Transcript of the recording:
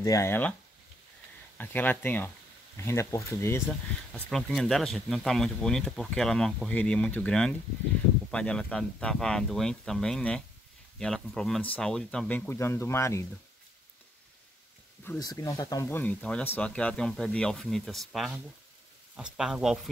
Dei a ela. Aqui ela tem, ó, renda portuguesa. As plantinhas dela, gente, não tá muito bonita porque ela não é uma correria muito grande. O pai dela tava doente também, né? E ela com problema de saúde também cuidando do marido. Por isso que não tá tão bonita. Olha só, aqui ela tem um pé de alfinete aspargo. Aspargo.